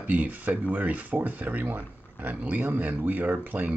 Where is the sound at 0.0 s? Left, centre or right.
Right.